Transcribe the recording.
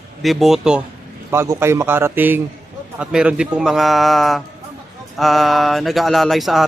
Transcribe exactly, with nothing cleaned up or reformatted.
Deboto bago kayo makarating. At meron din pong mga ah, nag-aalalay sa.